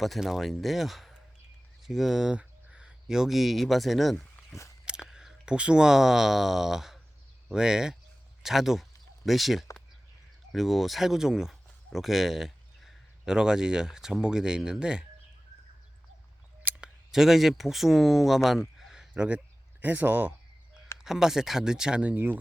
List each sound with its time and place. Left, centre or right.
0.0 s speech: centre
16.7 s scissors: centre
17.1 s speech: centre
18.8 s a sound: centre
19.1 s speech: centre
21.0 s speech: centre
22.1 s speech: right